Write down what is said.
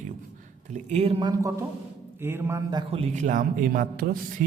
Cube. তাহলে এর মান কত? এর মান দেখো লিখলাম এই মাত্র।